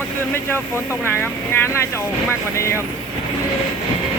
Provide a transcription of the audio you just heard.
มื่อคืนไม่เจอฝนตกหนักครับ งานน่าจะออกมากกว่านี้ครับ